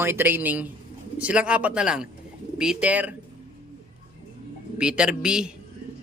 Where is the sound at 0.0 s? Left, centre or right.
Centre.